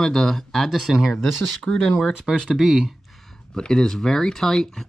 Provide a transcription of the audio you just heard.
I wanted to add this in here. This is screwed in where it's supposed to be, but it is very tight.